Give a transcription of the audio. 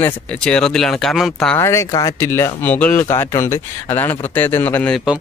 ചെറുതിലാണ്. കാരണം താഴെ കാറ്റില്ല, മുകളിൽ കാറ്റുണ്ട്. അതാണ് പ്രത്യേകത എന്ന് പറയുന്നത്. ഇപ്പം.